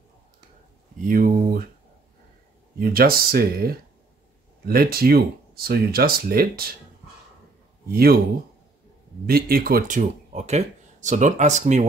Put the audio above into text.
You just say let u. So you just let u be equal to, okay? So don't ask me.